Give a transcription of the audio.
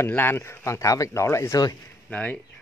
Phần Lan hoàng tháo vạch đỏ loại rơi. Đấy.